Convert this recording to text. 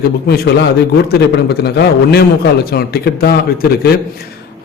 Book my ஷோவில். அதே code திரைப்படம் பார்த்தீங்கன்னாக்கா 1.75 லட்சம் டிக்கெட் தான் விற்றுருக்கு.